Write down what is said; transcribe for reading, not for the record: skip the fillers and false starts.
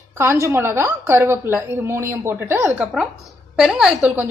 காஞ்ச மிளகா, கருவேப்பிலை இது மூணையும் போட்டுட்டு அதுக்கப்புறம் பெருங்காயத்தூள் கொஞ்சம்.